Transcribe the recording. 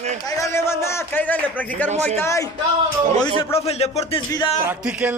Cáiganle, banda, cáiganle a practicar Muay Thai. Como dice el profe, el deporte es vida. Practiquen.